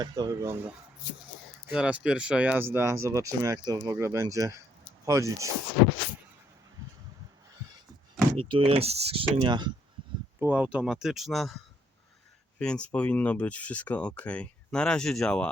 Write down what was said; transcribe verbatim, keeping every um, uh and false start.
Tak to wygląda. Zaraz pierwsza jazda, zobaczymy, jak to w ogóle będzie chodzić. I tu jest skrzynia półautomatyczna, więc powinno być wszystko ok. Na razie działa.